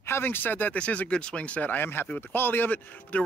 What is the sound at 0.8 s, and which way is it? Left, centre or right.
Speech, centre.